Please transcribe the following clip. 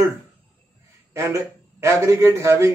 And aggregate having.